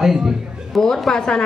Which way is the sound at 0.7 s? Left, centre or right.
Centre.